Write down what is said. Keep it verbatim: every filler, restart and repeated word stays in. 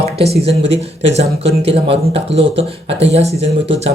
मागच्या सीझनमध्ये त्या जामकरने त्याला मारून टाकलं होतं. आता या सीझनमध्ये तो जाम.